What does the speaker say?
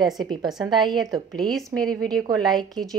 Recipe पसंद आई है तो प्लीज़ मेरी वीडियो को लाइक कीजिए।